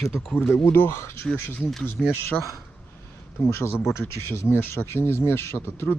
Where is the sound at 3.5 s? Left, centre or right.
Left.